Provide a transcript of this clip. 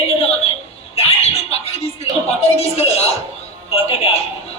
ఏం చేద్దాం అన్నయ్య? దాన్ని నువ్వు పక్కకి తీసుకెళ్ళు, పక్కకి తీసుకెళ్ళరా. పక్కగా.